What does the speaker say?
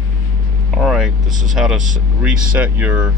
Alright, this is how to reset your